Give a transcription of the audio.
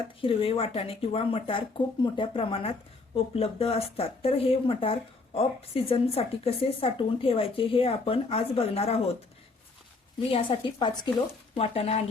हिरवे वाटाणे किंवा मटार खूप मोठ्या प्रमाणात उपलब्ध असतात. तर हे मटार ऑफ सीझनसाठी कसे साठवून ठेवायचे हे आपण आज बघणार आहोत. मी यासाठी 5 किलो वाटाणा आणले.